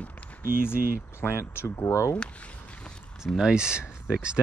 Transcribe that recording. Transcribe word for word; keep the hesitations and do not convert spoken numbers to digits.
Easy plant to grow. It's a nice thick stem.